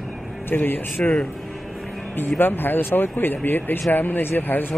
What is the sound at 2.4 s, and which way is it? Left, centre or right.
Speech, left.